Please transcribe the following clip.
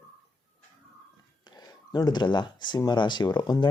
ನೋಡಿದ್ರಲ್ಲ ಸಿಂಹರಾಶಿಯವರು.